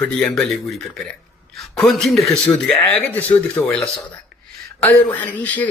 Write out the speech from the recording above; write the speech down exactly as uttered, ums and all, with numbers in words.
Fadhiyaan baa laygu yidhi Berbera. Kontiinarka soo dega, caagadda soo degta way la socdaan. Adeer, waxaan idiin sheegay.